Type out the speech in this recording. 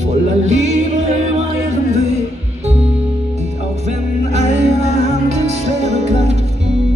Voller Liebe über ihren Weg. Und auch wenn eine Hand ins Leere greift.